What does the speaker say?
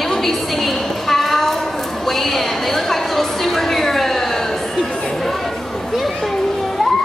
They will be singing Pow Wham. They look like little superheroes.